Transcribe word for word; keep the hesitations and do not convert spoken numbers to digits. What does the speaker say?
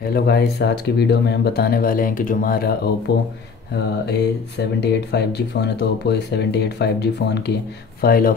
Hello guys, आज की video में हम बताने वाले हैं कि जो हमारा Oppo A seventy eight five G phone है, तो Oppo A seventy eight five G phone की फाइल।